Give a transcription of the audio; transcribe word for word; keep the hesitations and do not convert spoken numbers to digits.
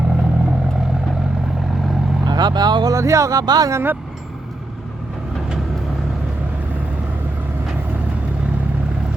นะครับเอาคนละเที่ยวกลับบ้านกันครับ